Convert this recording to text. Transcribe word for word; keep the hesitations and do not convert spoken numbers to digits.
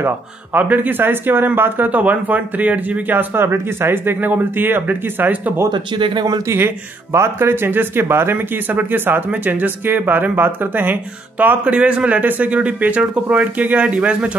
Update की size के बारे में बात करें तो one point three eight G B के आसपास अपडेट की साइज देखने को मिलती है। अपडेट की साइज तो बहुत अच्छी देखने को मिलती है। बात करें चेंजेस के बारे में कि इस अपडेट के साथ में चेंजेस के बारे में बात करते हैं तो आपके डिवाइस में latest security patch update को प्रोवाइड किया गया है। डिवाइस में।